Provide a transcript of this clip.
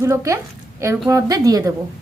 গুলোকে এর মধ্যে দিয়ে দেবো।